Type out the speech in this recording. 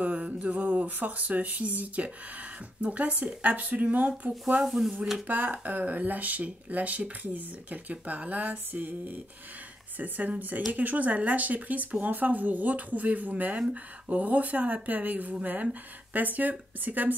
De vos forces physiques. Donc là, c'est absolument pourquoi vous ne voulez pas lâcher prise quelque part. Là, ça nous dit ça. Il y a quelque chose à lâcher prise pour enfin vous retrouver vous-même, refaire la paix avec vous-même, parce que c'est comme